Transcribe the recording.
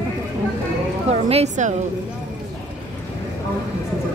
Permiso.